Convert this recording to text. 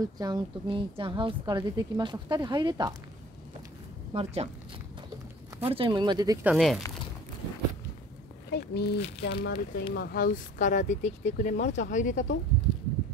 るちゃんとみーちゃんハウスから出てきました。2人入れた。まるちゃん。まるちゃんも今出てきたね。はい、みーちゃん、まるちゃん今ハウスから出てきてくれ。まるちゃん入れたと？